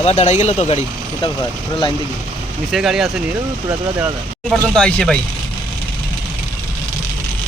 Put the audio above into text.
আবার দাঁড়াই গেল তো গাড়ি, কিতা ব্যাপার? পুরো লাইন দেখি নিচে গাড়ি আছে নি, তোরা তোরা দেখা যায় পর্যন্ত আইসে ভাই।